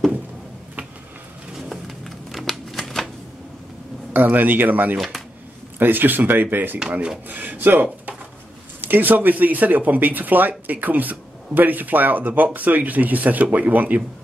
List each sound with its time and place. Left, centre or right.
1.7 s a sound: centre
2.8 s typewriter: centre
4.1 s speech: right
4.9 s speech: centre
5.8 s speech: right
6.9 s speech: centre
7.2 s speech: right